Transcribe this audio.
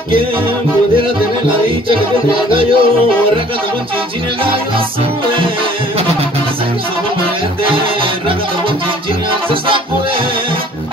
Quien pudiera tener la dicha que tiene el gallo, racata con chin chin el gallo sube. Se hizo un morete, racata con chin chin se sacude.